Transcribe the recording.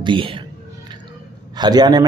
दी है। हरियाणा में।